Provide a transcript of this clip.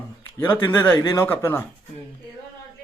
ಏನೋ ತಿಂದಿದೆ ಇಲ್ಲಿನೋ ಕಪ್ಪೆನ.